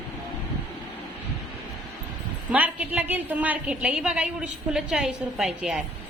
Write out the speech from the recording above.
मार्केटला गेलतो, मार्केटला. ही बघा, एवढीशी फुलं 40 रुपयाची आहे.